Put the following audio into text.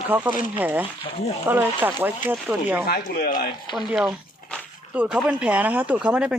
เขาก็เป็นแผล ก็เลยกักไว้แค่ตัวเดียว คล้ายกูเลยอะไร คนเดียว ตูดเขาเป็นแผลนะคะ ตูดเขาไม่ได้เป็น